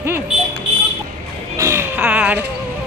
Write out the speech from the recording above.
আর।